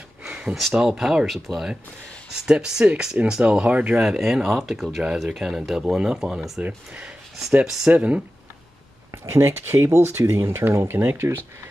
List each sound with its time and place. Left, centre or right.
0.2 s a sound: centre
0.7 s speech: centre
2.3 s speech: centre
3.9 s speech: centre
6.6 s speech: centre
7.6 s speech: centre
7.9 s speech: right
9.2 s speech: right